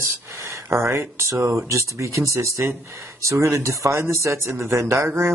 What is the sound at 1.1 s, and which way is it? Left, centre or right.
Speech, right.